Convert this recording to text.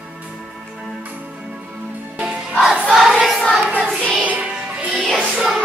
Otworzę słonku drzwi i już.